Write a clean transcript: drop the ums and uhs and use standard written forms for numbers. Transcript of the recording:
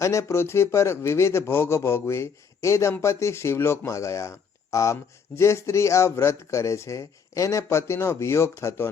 અને પૃથ્વી પર વિવિધ ભોગ ભોગવી એ દંપતી શિવલોકમાં ગયા. આમ જે સ્ત્રી આ વ્રત કરે છે એને પતિનો વિયોગ થતો.